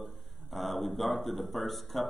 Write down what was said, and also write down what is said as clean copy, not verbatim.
We've gone through the first couple.